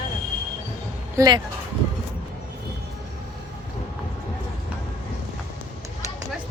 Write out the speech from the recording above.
લે.